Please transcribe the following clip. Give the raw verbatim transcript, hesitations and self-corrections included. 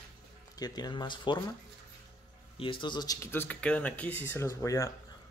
Que ya tienen más forma. Y estos dos chiquitos que quedan aquí sí se los voy a